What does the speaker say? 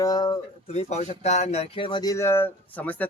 तुम्ही पाहू शकता नरखेडमधील समस्या.